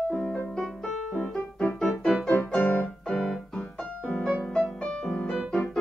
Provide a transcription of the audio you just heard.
(no speech)